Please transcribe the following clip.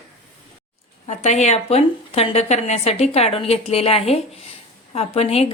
आता हे आपण थंड करण्यासाठी काढून घेतलेलं आहे. आपण हे.